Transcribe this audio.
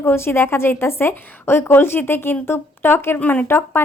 কলসি দেখা যাইতাছে, ওই কলসিতে কিন্তু টকের মানে টক পানি।